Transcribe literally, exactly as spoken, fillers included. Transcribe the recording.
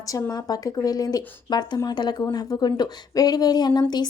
లచ్చమ్మ పక్కకు వెళ్ళింది భర్త మాటలకు నవ్వుకుంటూ. వేడివేడి అన్నం తీసి.